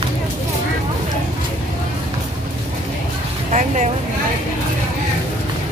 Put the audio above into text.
Em đeo.